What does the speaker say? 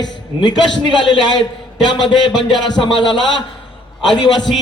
निकष निघालेले आहेत, त्यामध्ये बंजारा समाजाला आदिवासी.